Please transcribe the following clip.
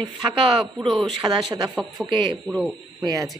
ফাঁকা পুরো সাদা সাদা ফকফকে পুরো হয়ে আছে।